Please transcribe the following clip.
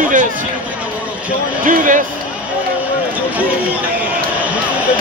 Do this. Do this.